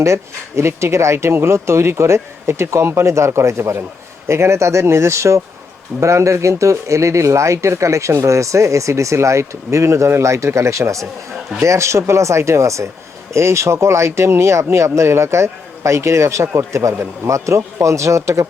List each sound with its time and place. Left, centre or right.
0.0 s speech: right